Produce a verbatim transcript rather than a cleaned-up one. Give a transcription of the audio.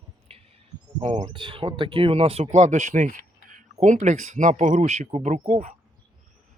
От. От такий у нас укладочний комплекс на погрузчику Бруков.